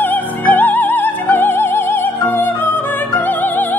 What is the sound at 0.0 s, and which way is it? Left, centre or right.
Music, left.